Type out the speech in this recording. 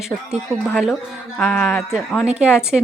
সত্যি খুব ভালো। আর অনেকে আছেন।